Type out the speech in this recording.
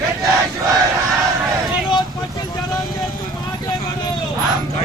मनोज पाटील जरांगे, तुम आगे बढ़ो.